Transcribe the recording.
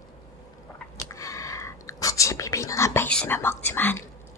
굳이 비비 눈앞에 있으면 먹지만.